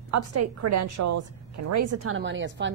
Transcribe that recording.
Upstate credentials, can raise a ton of money, has